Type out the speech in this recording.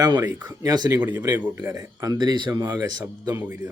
അസ്സലാമു അലൈക്കും. ഞാൻ സലീം കൊടിഞ്ഞി. പ്രിയ കൂട്ടുകാരെ, അന്തരീക്ഷമാകെ ശബ്ദമുഖരിതം.